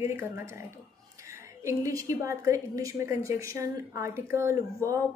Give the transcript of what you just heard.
यदि करना चाहे तो। इंग्लिश की बात करें, इंग्लिश में conjunction, article, verb.